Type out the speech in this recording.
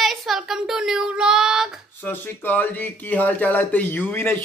Guys, welcome to new vlog. ست شری اکال جی، کی حال چال ہے؟ تے یو وی نے۔